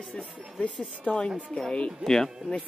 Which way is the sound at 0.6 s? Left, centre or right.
Left.